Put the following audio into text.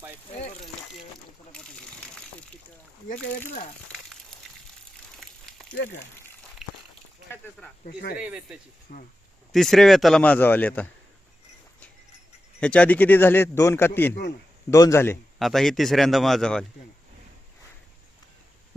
तिसरे वेताला माझा आले आता. ह्याच्या आधी किती झाले? दोन का तीन? दोन झाले. आता ही तिसऱ्यांदा माझा आले.